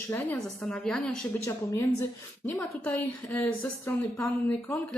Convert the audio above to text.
Myślenia, zastanawiania się, bycia pomiędzy. Nie ma tutaj ze strony panny konkretnego.